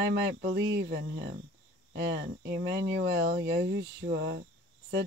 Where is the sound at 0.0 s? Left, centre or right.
Right.